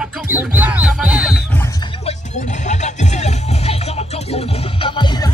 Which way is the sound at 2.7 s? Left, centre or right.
Left.